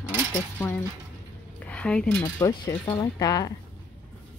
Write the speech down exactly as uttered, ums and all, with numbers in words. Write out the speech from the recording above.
I like this one. Hide in the bushes. I like that.